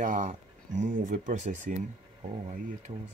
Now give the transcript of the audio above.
Movie processing. Oh, 8,000.